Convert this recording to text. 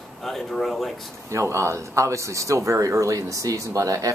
into Royal Lakes. You know, obviously still very early in the season, but